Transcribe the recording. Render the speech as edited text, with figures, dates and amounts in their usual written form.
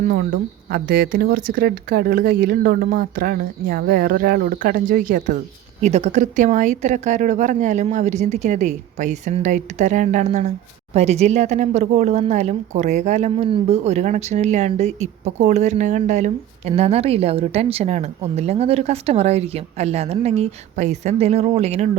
എന്നുകൊണ്ടും അദ്ദേഹത്തിന് കുറച്ച് ക്രെഡിറ്റ് കാർഡുകൾ കയ്യിലുണ്ടോണ്ട് മാത്രമാണ് ഞാൻ വേറൊരാളോട് കടം ചോദിക്കാത്തത്. ഇതൊക്കെ കൃത്യമായി ഇത്തരക്കാരോട് പറഞ്ഞാലും അവർ ചിന്തിക്കുന്നതേ പൈസ ഉണ്ടായിട്ട് തരാണ്ടാണെന്നാണ്. പരിചയമില്ലാത്ത നമ്പർ കോള് വന്നാലും കുറേ കാലം മുൻപ് ഒരു കണക്ഷൻ ഇല്ലാണ്ട് ഇപ്പോൾ കോള് വരുന്നത് കണ്ടാലും എന്താണെന്നറിയില്ല, ഒരു ടെൻഷനാണ്. ഒന്നില്ലെങ്കിൽ അതൊരു കസ്റ്റമറായിരിക്കും, അല്ലാന്നുണ്ടെങ്കിൽ പൈസ എന്തെങ്കിലും റോളിങ്ങിനുണ്ടോ.